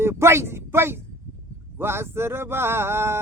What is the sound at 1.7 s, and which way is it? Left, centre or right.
Speech, right.